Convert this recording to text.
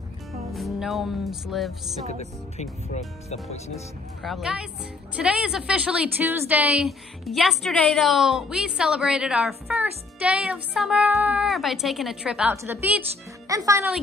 Gnomes lives. Look at the pink frog. Is that poisonous? Probably. Guys, today is officially Tuesday. Yesterday, though, we celebrated our first day of summer by taking a trip out to the beach and finally